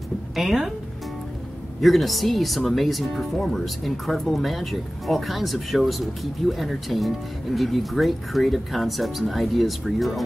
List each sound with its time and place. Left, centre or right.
0.4 s speech: centre
1.8 s speech: centre